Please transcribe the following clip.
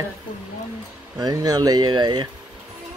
Ahí no le llega a ella.